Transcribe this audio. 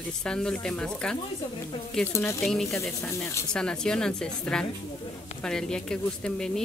Realizando el temazcal, que es una técnica de sanación ancestral. Para el día que gusten venir.